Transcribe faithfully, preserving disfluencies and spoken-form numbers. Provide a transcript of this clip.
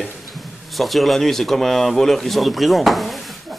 Sortir la nuit, c'est comme un voleur qui sort de prison.